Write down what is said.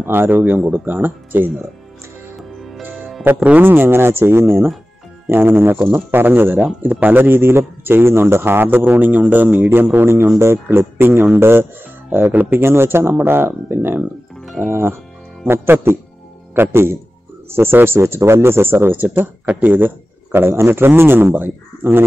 ആരോഗ്യവും കൊടുക്കുകയാണ് ചെയ്യുന്നത്. അപ്പോൾ പ്രൂണിങ് എങ്ങനെയാണ് ചെയ്യുന്നതെന്ന് ഞാൻ നിങ്ങൾക്കൊന്ന് പറഞ്ഞു തരാം. ഇത് പല രീതിയിൽ ചെയ്യുന്നുണ്ട്. ഹാർഡ് പ്രൂണിങ് ഉണ്ട്, മീഡിയം പ്രൂണിങ് ഉണ്ട്, ക്ലിപ്പിംഗ് ഉണ്ട്. ക്ലിപ്പിംഗ് എന്ന് വെച്ചാൽ നമ്മുടെ പിന്നെ മൊത്തത്തിൽ കട്ട് ചെയ്യും, സിസേഴ്സ് വെച്ചിട്ട്, വലിയ സിസർ വെച്ചിട്ട് കട്ട് ചെയ്ത് കളയും. അതിന് ട്രിമ്മിങ് എന്നും പറയും. അങ്ങനെ.